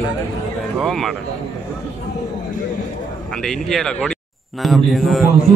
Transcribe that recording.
ஓ madam, அந்த இந்தியாவில் கொடி. நாங்கள் அப்படி எங்கே.